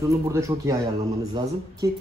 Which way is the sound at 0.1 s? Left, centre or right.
Centre.